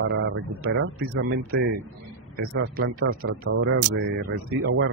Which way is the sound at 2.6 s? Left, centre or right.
Right.